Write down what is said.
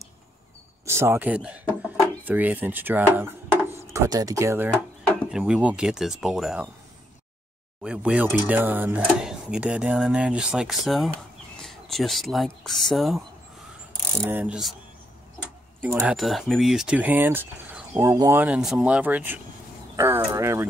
Socket, 3/8 inch drive. Put that together, and we will get this bolt out. It will be done. Get that down in there just like so. Just like so. And then just, you're gonna have to maybe use two hands or one and some leverage. There we